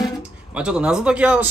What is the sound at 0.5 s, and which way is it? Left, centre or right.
Speech, centre.